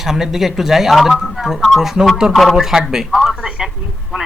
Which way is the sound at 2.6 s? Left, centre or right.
Centre.